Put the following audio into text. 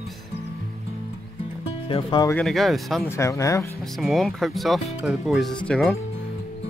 See how far we're going to go. The sun's out now. Have some warm coats off, though the boys are still on.